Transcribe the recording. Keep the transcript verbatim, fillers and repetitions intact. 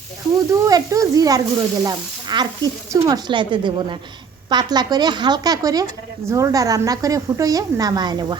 শুধু একটু জিরার গুঁড়ো দিলাম, আর কিচ্ছু মশলা এতে দেবো না। পাতলা করে হালকা করে ঝোলটা রান্না করে ফুটোইয়ে নামায় নেবো।